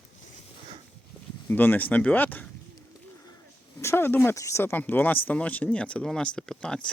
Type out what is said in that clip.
Дониз на бювет. Що ви думаєте, що це там 12 ночі? Ні, це 12:15.